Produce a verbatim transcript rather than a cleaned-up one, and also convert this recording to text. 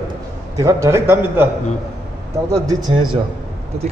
내가 direct 담민다. 딱딱 디 제죠.